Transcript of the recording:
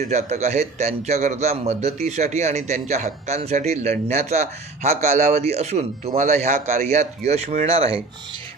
जातक आहेत त्यांच्याकरता मदतीसाठी आणि त्यांच्या हक्कांसाठी लढण्याचा हा कालावधी असून तुम्हाला ह्या कार्यात यश मिळणार आहे.